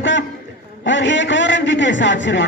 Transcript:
और एक और अंक के साथ सिरोना।